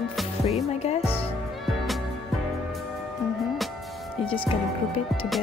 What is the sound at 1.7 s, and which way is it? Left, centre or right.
Music, centre.